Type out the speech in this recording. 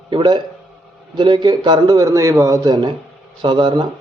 ഇവിടെ ഇതിലേക്ക് കറണ്ട് വരുന്ന ഈ ഭാഗത്ത് തന്നെ സാധാരണ